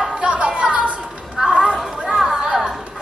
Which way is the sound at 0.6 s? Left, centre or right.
Right.